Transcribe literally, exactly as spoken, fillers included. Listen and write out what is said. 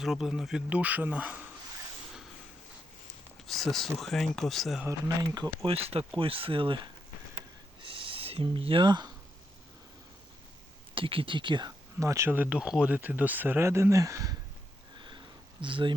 Зроблено віддушина. Все сухенько, все гарненько. Ось такої сили сім'я. Тільки-тільки почали доходити до середини.